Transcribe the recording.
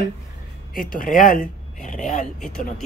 Esto es real, esto no tiene.